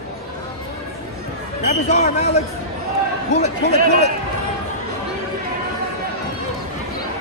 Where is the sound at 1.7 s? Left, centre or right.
Left.